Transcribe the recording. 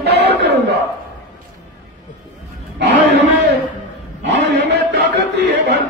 पार करूंगा। आज हमें ताकत दी है भारतीय।